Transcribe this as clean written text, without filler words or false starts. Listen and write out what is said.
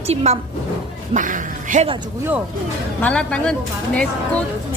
찜만 마 해가지고요. 말라탕은 맵고.